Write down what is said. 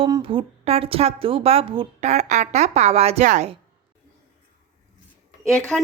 ভুট্টার ছাতু বা ভুট্টার আটা পাওয়া যায়। এখানে।